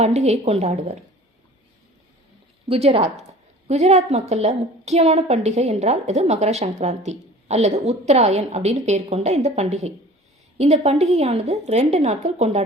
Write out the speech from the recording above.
பண்டிகையை கொண்டாடுவர். குஜராத் மக்களில் முக்கியமான பண்டிகை என்றால் இது மகர சங்கராந்தி அல்லது உத்தராயன் அப்படின்னு பேர் கொண்ட இந்த பண்டிகை. இந்த பண்டிகையானது 2 நாட்கள் கொண்டாடப்படுகிறது.